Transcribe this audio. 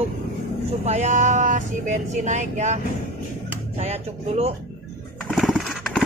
Supaya si bensin naik ya. Saya cuk dulu.